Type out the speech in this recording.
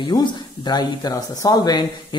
Use dry ether as a solvent.